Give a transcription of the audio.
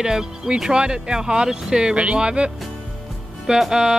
We tried it our hardest to revive it, but.